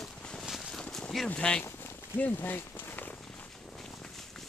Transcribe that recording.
Get him, Tank. Get him, Tank.